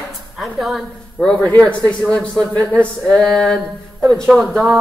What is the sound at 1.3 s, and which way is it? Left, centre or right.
Speech, centre.